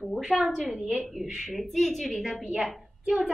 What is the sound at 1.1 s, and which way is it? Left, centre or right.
A woman's voice, centre.